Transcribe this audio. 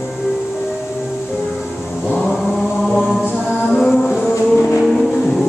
A long time ago.